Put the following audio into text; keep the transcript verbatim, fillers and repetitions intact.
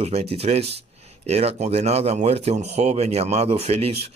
Veintitrés era condenado a muerte un joven llamado Félix.